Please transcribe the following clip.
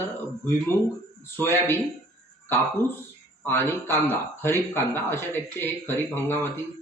भुईमुंग, सोयाबीन, कापूस आणि कांदा, खरीप कांदा अशा टाईपचे हे खरीप हंगामातील.